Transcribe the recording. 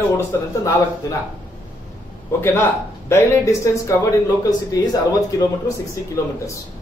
ಓಡಿಸ್ತಾನೆ ಅಂತ 4 ದಿನ, ಓಕೆನಾ? Daily distance covered in local city is 60 kilometre, 60 kilometres.